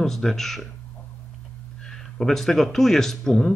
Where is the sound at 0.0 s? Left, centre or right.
Centre.